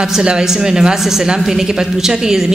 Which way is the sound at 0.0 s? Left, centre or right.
Centre.